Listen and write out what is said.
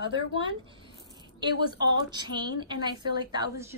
Other one, it was all chain, and I feel like that was just